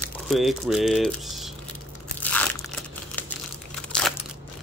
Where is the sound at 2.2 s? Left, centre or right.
Centre.